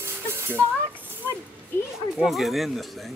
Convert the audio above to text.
The fox would eat our dog? Won't get in the thing.